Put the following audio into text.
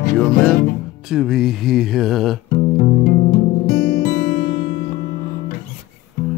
You're meant to be here.